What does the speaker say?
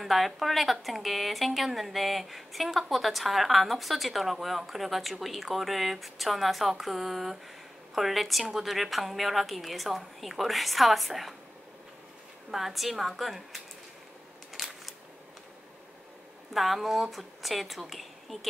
날벌레 같은 게 생겼는데 생각보다 잘 안 없어지더라고요. 그래가지고 이거를 붙여놔서 그 벌레 친구들을 박멸하기 위해서 이거를 사왔어요. 마지막은 나무 부채 2개. 이게